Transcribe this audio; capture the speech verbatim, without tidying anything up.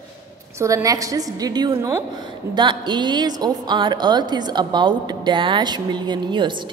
So the next is, did you know the age of our earth is about dash million years?